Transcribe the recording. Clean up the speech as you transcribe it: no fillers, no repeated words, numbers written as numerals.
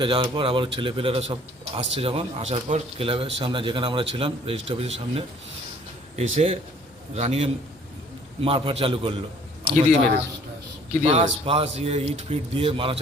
যাওয়ার পর আবার ছেলেপেলেরা সব আসছে, যখন আসার পর ক্লাবের সামনে যেখানে আমরা ছিলাম, রেজিস্ট্রি অফিসের সামনে এসে রানিংয়ে মারফার চালু করলো। কি দিয়ে মেরেছে? কি দিয়ে মেরেছে? বাস ফাস ইয়ে ইট ফিট দিয়ে মারা।